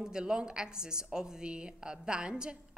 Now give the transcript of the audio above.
The long axis of the band.